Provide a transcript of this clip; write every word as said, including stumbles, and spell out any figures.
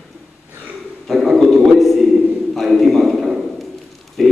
Tak ako tvoj syn, aj ty, matka,